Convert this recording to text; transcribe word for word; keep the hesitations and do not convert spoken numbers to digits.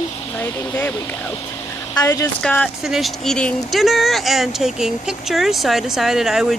Lighting, there we go. I just got finished eating dinner and taking pictures, so I decided I would